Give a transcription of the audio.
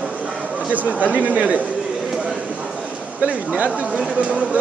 Adjust பண்ணி தள்ளி நின்று எடு. நேற்று வீட்டுக்கு வந்தோம்னு.